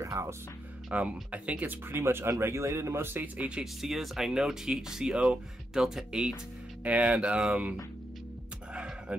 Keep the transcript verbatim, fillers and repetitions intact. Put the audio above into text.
House. Um, I think it's pretty much unregulated in most states, H H C is. I know T H C O, Delta eight, and um,